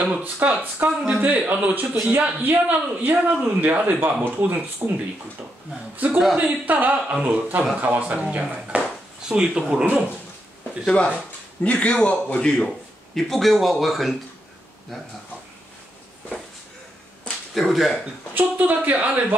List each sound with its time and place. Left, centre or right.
0.0 s speech: right
5.9 s speech: right
10.9 s a man's voice: left
12.6 s speech: centre
17.6 s speech: centre
18.3 s speech: right